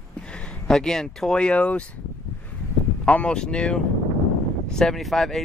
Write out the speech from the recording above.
Again, Toyos, almost new, 75,